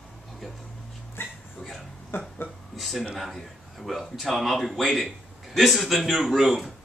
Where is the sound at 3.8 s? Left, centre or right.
Centre.